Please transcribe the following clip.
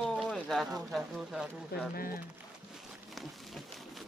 ย สาธุ สาธุ สาธุ สาธุ